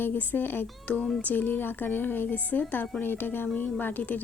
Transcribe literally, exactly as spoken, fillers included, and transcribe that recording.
গেছে, একদম জেলির আকারে হয়ে গেছে। তারপরে এটাকে আমি বাটিতে।